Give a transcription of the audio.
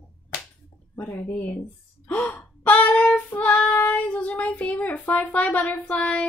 What are these? Butterflies! Those are my favorite. Fly, fly, butterfly.